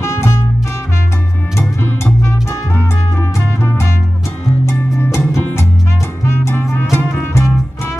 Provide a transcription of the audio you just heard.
(no speech)